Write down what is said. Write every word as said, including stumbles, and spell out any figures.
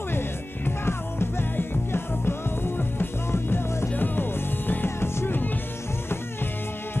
My old bag ain't got a bone. Don't know it, don't. That's true.